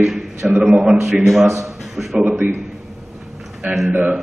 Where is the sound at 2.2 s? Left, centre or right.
Right.